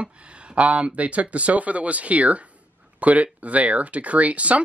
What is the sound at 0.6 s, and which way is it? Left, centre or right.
Speech, right.